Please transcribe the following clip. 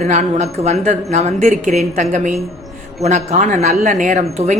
நான் உனக்கு நான் வந்திருக்கிறேன் தங்கமே. உனக்கான நல்ல நேரம் துவங்கி.